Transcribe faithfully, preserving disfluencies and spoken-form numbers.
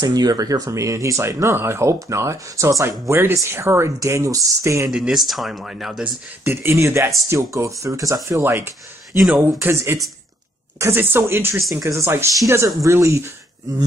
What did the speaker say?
Thing you ever hear from me. And he's like, no, I hope not. So it's like, where does her and Daniel stand in this timeline now? Does did any of that still go through? Because I feel like, you know, because it's because it's so interesting, because it's like she doesn't really